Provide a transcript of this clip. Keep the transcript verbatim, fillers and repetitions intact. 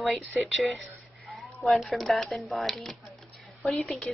White Citrus one from Bath and Body. What do you think is